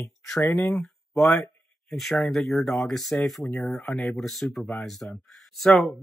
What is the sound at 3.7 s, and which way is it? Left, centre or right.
Speech, left.